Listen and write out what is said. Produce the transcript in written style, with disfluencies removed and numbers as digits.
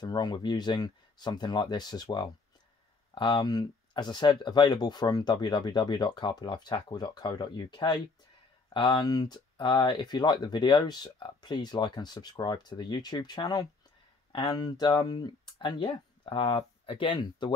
Wrong with using something like this as well. As I said, available from www.carpylifetackle.co.uk. And if you like the videos, please like and subscribe to the YouTube channel. And yeah, again, the